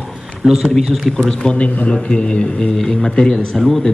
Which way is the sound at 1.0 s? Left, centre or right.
Centre.